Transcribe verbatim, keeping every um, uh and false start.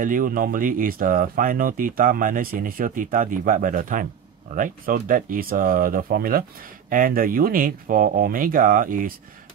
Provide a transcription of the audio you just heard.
Normally is the final theta minus initial theta divided by the time. Alright, so that is uh, the formula. And the unit for omega is